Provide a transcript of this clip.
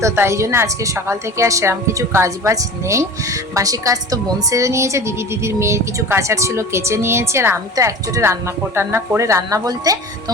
তো তাই জন্য আজকে সকাল থেকে আর সেরকম কিছু কাজ বাজ নেই। বাসি কাজ তো বোন সেরে নিয়েছে, দিদি দিদির মেয়ের কিছু কাচার ছিল কেচে নিয়েছে, আর আমি তো একচোটে রান্না টান্না করে, রান্না বলতে।